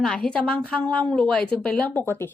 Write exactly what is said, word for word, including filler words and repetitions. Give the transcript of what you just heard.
นาที่จะมั่งคั่งร่ำรวย จึงเป็นเรื่องปกติ